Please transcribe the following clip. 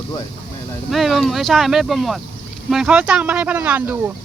ด้วยไม่อะไร ไม่ไม่ใช่ไม่ได้โปรโมทเหมือนเขาจ้างมาให้พนักงานดู